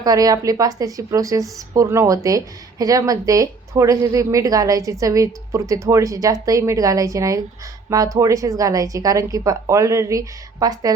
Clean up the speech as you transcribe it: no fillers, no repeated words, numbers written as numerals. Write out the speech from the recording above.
प्रकारे आपली पास्त्याची प्रोसेस पूर्ण होते. ह्याच्यामध्ये थोडेसे मीठ घालायचे चवीपुरते, थोडेसे, जास्तही मीठ घालायचे नाही, थोडेसेच घालायचे, कारण की ऑलरेडी पास्त्याला.